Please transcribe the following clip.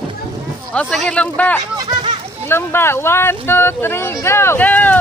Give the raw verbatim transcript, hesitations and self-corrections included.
O sige, lumba. Lumba. One, two, three, go! Go!